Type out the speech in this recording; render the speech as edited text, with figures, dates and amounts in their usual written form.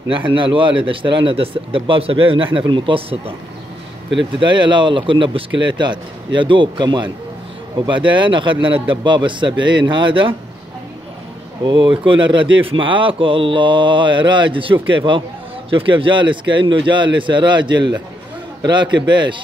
نحن الوالد اشترى لنا دباب 70 ونحن في المتوسطة، في الابتدائية لا والله كنا بسكليتات يا دوب كمان. وبعدين أخذنا لنا الدباب 70 هذا، ويكون الرديف معاك. والله يا راجل شوف كيف اهو، شوف كيف جالس، كأنه جالس يا راجل راكب إيش.